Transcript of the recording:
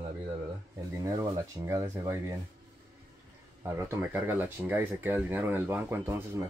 La vida, ¿verdad? El dinero a la chingada, ese va y viene. Al rato me carga la chingada y se queda el dinero en el banco, entonces mejor.